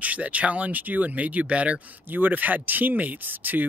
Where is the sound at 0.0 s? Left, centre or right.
Right.